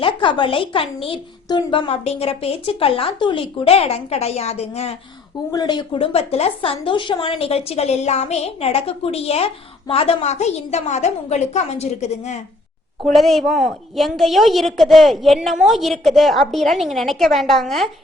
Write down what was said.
கவலை, கண்ணீர், துன்பம் அப்படிங்கிற பேச்சுக்கெல்லாம் துளி கூட இடம் கிடையாதுங்க. உங்களுடைய குடும்பத்துல சந்தோஷமான நிகழ்ச்சிகள் எல்லாமே நடக்கக்கூடிய மாதமாக இந்த மாதம் உங்களுக்கு அமைஞ்சிருக்குதுங்க. குலதெய்வம் எங்கேயோ இருக்குது, என்னமோ இருக்குது அப்படிலாம் நீங்க நினைக்க வேண்டாங்க.